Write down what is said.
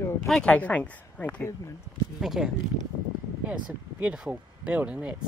Okay, thanks. Thank you. Thank you. Yeah, it's a beautiful building. It's